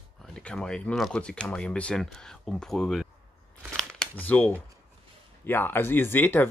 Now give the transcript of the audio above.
Die Kamera, ich muss mal kurz die Kamera hier ein bisschen umpröbeln. So. Ja, also ihr seht, da